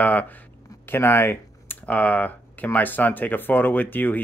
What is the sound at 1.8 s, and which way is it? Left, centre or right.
Speech, left.